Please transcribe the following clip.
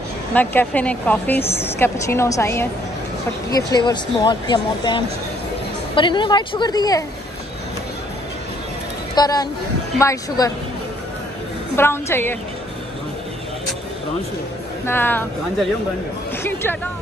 मैं कैफ़े ने coffee cappuccinos आई हैं, बट ये फ्लेवर्स बहुत यम होते हैं। पर इन्होंने वाइट शुगर दी है। करण, white sugar, brown चाहिए। ब्राउन शुगर ना। गांजा लियो, गांजा।